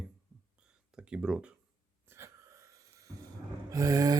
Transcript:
Taki brud.